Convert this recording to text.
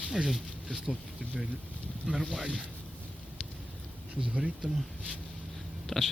Може, кислотки тебе нормально. Що згорить там? Та.